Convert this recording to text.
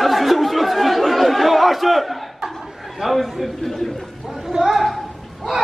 20。